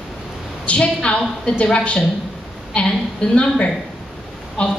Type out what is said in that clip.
Check out the direction and the number of